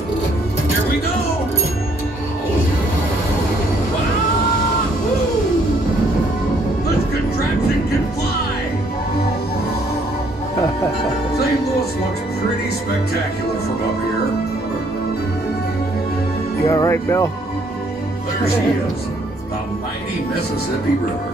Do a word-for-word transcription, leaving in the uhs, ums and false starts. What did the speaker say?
Here we go! Wahoo! This contraption can fly! Saint Louis looks pretty spectacular from up here. You all right, Bill? There she is, the mighty Mississippi River.